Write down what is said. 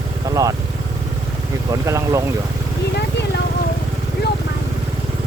ตลอด มีฝนกำลังลงอยู่ ดีนะที่เราเอาร่มมา